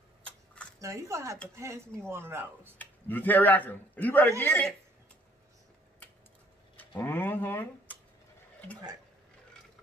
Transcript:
Now you're gonna have to pass me one of those. The teriyaki. You better get it. Mm-hmm. Okay.